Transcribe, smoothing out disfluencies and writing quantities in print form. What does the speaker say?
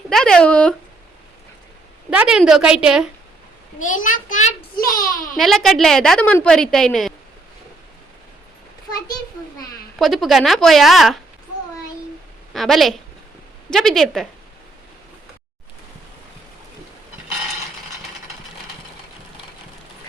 ದಾದೇವು ದಾದೆ ಒಂದು ಕೈಟ್? ನೆಲಕಡ್ಲೆ. ದಾದ ಮನ್ಪರಿತೈನ್? ಪೊದುಪುಗನ ಪೋಯಾ? ಆ ಬಲೆ ಜಪಿ ತೀರ್ಥ.